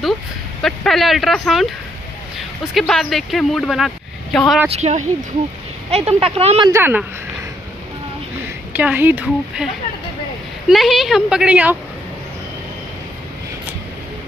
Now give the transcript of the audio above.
दूँ, बट पहले अल्ट्रासाउंड, उसके बाद देखते हैं मूड बना। यार आज क्या ही धूप, एकदम टकरा मत जाना, क्या ही धूप है। नहीं हम पकड़ेंगे, आओ।